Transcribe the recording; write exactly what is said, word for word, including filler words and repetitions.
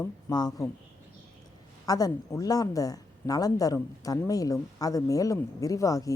மாகும். அதன் உள்ளார்ந்த நலந்தரும் தன்மையிலும் அது மேலும் விரிவாகி.